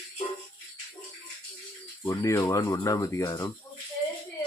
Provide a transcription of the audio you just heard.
1 யோவான் 1ஆம் அதிகாரம்.